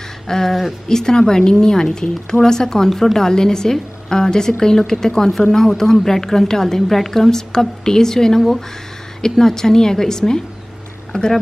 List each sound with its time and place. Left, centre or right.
0.3 s a woman's voice: centre
8.4 s a woman's voice: centre; by 11.3 s left